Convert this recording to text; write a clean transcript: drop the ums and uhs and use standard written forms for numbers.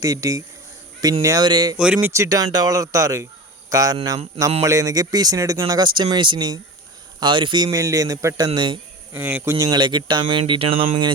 പിന്നെ അവരെ ഒരുമിച്ചിട്ടാണ് വളർത്താറ്. കാരണം നമ്മളേന്ന് ഗപ്പീസിനെ എടുക്കുന്ന കസ്റ്റമേഴ്സിന് ആ ഒരു ഫീമെയിലിൽ നിന്ന് പെട്ടെന്ന് കുഞ്ഞുങ്ങളെ കിട്ടാൻ വേണ്ടിയിട്ടാണ് നമ്മിങ്ങനെ.